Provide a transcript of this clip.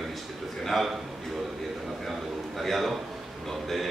Institucional con motivo del Día Internacional del Voluntariado, donde